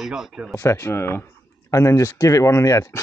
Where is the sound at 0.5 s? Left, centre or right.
Left.